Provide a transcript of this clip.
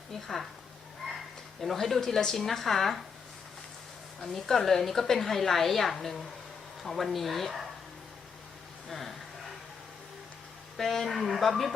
นี่ค่ะ เดี๋ยวหนูให้ดูทีละชิ้นนะคะ อันนี้ก่อนเลย อันนี้ก็เป็นไฮไลท์อย่างหนึ่งของวันนี้ เป็น Bobbi.